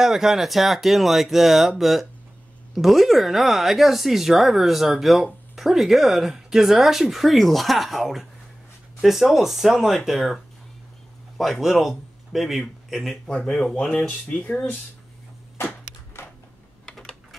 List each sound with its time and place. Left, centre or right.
0.0 s speech: centre
13.5 s speech: centre
14.0 s speech: left
16.1 s a sound: left
16.8 s typing: centre